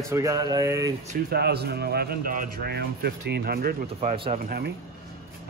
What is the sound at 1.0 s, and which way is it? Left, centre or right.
A man's voice, right.